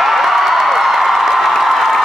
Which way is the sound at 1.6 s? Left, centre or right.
Centre.